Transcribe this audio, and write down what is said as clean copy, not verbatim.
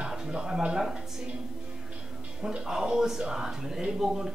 Atmen noch einmal lang ziehen und ausatmen, Ellbogen und